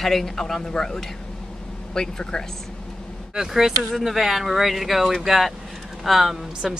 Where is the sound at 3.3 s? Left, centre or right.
Centre.